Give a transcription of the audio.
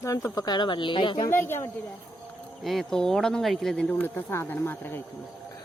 ഇതാണ് തുപ്പക്കായുടെ വള്ളി അല്ലേ? തോടൊന്നും കഴിക്കില്ല, ഇതിന്റെ ഉള്ളിലത്തെ സാധനം മാത്രമേ കഴിക്കുള്ളൂ.